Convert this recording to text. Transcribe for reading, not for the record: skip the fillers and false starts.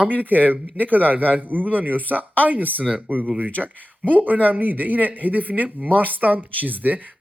Amerika'ya ne kadar vergi uygulanıyorsa aynısını uygulayacak. Bu önemliydi. Yine hedefini Mars'tan çizdi.